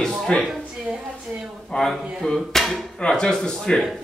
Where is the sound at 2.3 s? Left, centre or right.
Centre.